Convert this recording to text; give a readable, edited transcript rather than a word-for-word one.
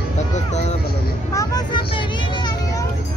Está acostada la paloma. Vamos a pedirle a Dios.